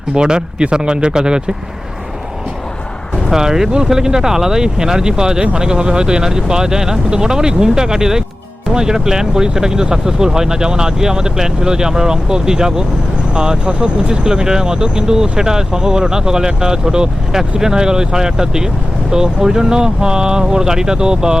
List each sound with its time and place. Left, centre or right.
0.1 s speech: right
3.3 s speech: centre